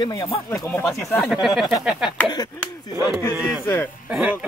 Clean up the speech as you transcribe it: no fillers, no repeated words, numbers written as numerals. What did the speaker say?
Me llamaste como para cizaña. ¿Qué dice?